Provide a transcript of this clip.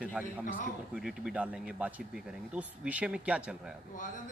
था कि हम इसके ऊपर कोई रिट भी डाल लेंगे, बातचीत भी करेंगे, तो उस विषय में क्या चल रहा है अभी?